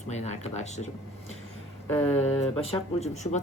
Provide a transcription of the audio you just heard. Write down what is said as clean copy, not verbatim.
Unutmayın arkadaşlarım. Başak Burcu'm Şubat